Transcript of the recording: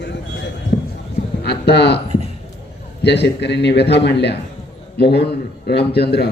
आता ज्या शेतकऱ्यांनी व्यथा मांडल्या, मोहन रामचंद्र.